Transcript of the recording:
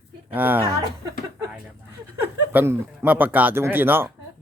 เพิ่นมาประกาศอยู่เมื่อกี้เนาะ.